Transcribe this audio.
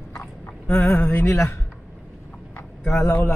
Inilah. Kalaulah.